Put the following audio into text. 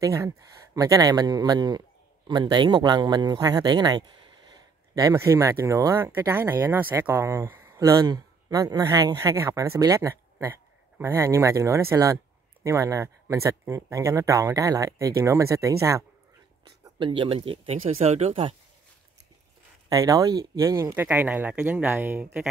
Tiến hành mình cái này mình tiễn một lần, mình khoan hãy tiễn cái này để mà khi mà chừng nữa cái trái này nó sẽ còn lên, nó hai cái hộc này nó sẽ bị lép nè nè mà thấy, nhưng mà chừng nữa nó sẽ lên. Nhưng mà mình xịt đặng cho nó tròn cái trái lại thì chừng nữa mình sẽ tiễn sau. Bây giờ mình chỉ tiễn sơ sơ trước thôi. Đây, đối với những cái cây này là cái vấn đề cái cây.